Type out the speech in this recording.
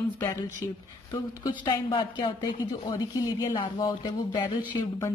Barrel shaped. तो कुछ time बाद क्या होता है कि जो ऑरिकुलेरिया लार्वा होता है वो बैरल शेप्ड बन